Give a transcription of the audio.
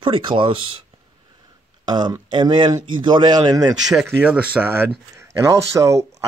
Pretty close. And then you go down and then check the other side. And also,